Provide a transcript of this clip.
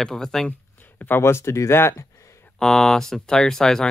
Type of a thing. If I was to do that, since tire size aren't